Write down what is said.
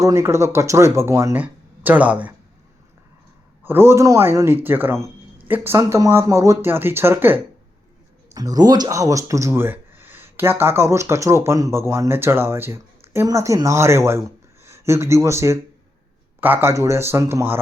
નીકળે તો કચરોય ભગવાનને ચડાવે. રોજનો આ એનો નિત્યક્રમ. એક સંત મહાત્મા રોજ ત્યાંથી છરકે, રોજ આ વસ્તુ જુએ કે આ કાકા રોજ કચરો પણ ભગવાનને ચડાવે છે. એમનાથી ના રહેવાયું. એક દિવસ એક કાકા જોડે સંત મહારાજ.